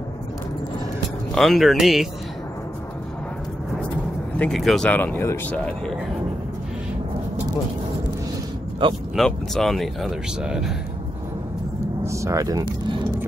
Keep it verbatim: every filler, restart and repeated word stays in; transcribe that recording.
Underneath, I think it goes out on the other side here. Oh, nope, it's on the other side. Sorry, I didn't.